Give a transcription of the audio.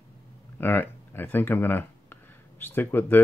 All right, I think I'm gonna stick with this.